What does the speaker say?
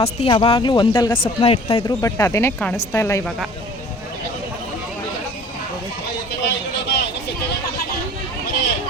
ಜಾಸ್ತಿ ಯಾವಾಗಲೂ ಒಂದಲ್ಗ ಸೊಪ್ಪನ್ನ ಇಡ್ತಾಯಿದ್ರು, ಬಟ್ ಅದೇನೇ ಕಾಣಿಸ್ತಾ ಇಲ್ಲ ಇವಾಗ.